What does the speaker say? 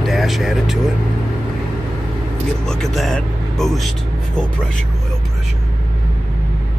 Dash added to it. Get a look at that. Boost, fuel pressure, oil pressure.